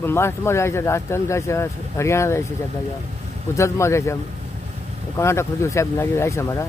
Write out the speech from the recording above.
મહારાષ્ટ્રમાં જાય છે, રાજસ્થાન જાય છે, હરિયાણા જાય છે સાહેબ, ગુજરાતમાં જાય છે, કર્ણાટક સુધી સાહેબ નારિયેળ જાય છે અમારા.